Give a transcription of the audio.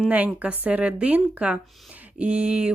Тоненька серединка, і